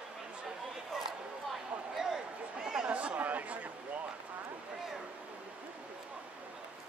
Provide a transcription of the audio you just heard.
Size you want.